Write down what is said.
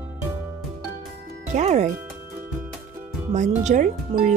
Carrot, மஞ்சள்.